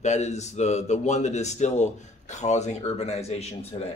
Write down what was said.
That is the one that is still causing urbanization today.